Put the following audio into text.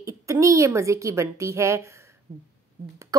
इतनी ये मज़े की बनती है।